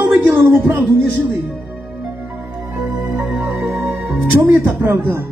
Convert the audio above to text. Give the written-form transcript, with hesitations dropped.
Uvideli, lebo pravdu nežili. V čom je tá pravda?